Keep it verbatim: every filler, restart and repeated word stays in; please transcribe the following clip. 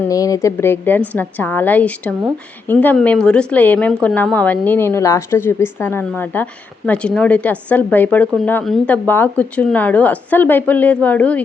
నేనైతే break dance నాకు చాలా ఇష్టము. ఇంకా మేము ఉరుసులో ఏమేమి కొన్నామో అవన్నీ నేను లాస్ట్లో చూపిస్తాను అనమాట. మా చిన్నోడైతే అస్సలు భయపడకుండా అంత బాగా కూర్చున్నాడు, అస్సలు భయపడలేదు వాడు.